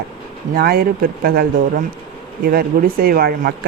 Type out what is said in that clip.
ஞாயிறு பிற்பகல் தோறும் இவர் குடிசை வாழ் மக்கள்.